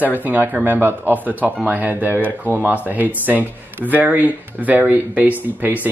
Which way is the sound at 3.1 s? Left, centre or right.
Right.